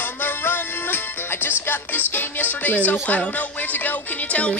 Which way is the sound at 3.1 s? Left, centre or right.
Left.